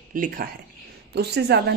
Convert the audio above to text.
लिखा है, तो उससे ज़्यादा।